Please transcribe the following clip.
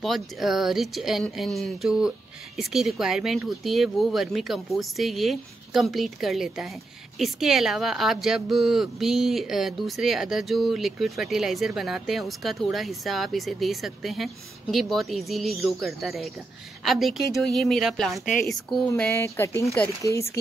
बहुत rich and जो इसकी रिक्वायरमेंट होती है वो वर्मी कंपोस्ट से ये कंप्लीट कर लेता है। इसके अलावा आप जब भी दूसरे अदर जो लिक्विड फर्टिलाइज़र बनाते हैं उसका थोड़ा हिस्सा आप इसे दे सकते हैं, ये बहुत इजीली ग्रो करता रहेगा। अब देखिए जो ये मेरा प्लांट है इसको मैं कटिंग करके इसकी